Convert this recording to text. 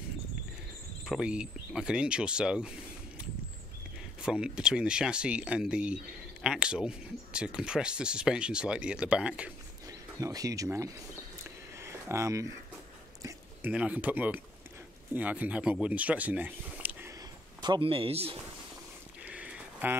Probably like an inch or so from between the chassis and the axle to compress the suspension slightly at the back, not a huge amount. And then I can put my, you know, I can have my wooden struts in there. Problem is,